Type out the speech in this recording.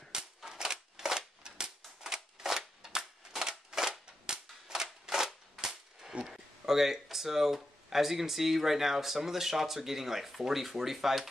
Okay, so as you can see right now, some of the shots are getting like 40, 45